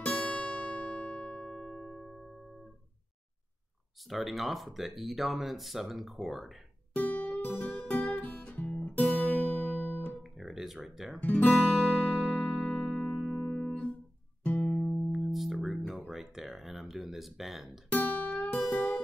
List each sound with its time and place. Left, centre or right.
0.0 s music: centre
4.1 s speech: centre
6.9 s guitar: left
7.6 s music: left
8.5 s guitar: left
10.2 s guitar: centre
11.1 s speech: left
12.3 s music: centre
14.4 s music: centre
15.0 s music: centre
15.9 s a sound: centre
17.9 s music: left